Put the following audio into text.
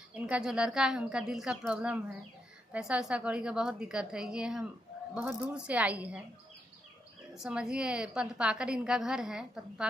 इनका जो लड़का है उनका दिल का प्रॉब्लम है, पैसा वैसा कौड़ी का बहुत दिक्कत है। ये हम बहुत दूर से आई है, समझिए पंथपाकर इनका घर है।